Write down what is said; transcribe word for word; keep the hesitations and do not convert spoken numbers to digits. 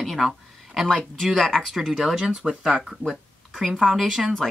You know, and like do that extra due diligence with, uh, with cream foundations. Like,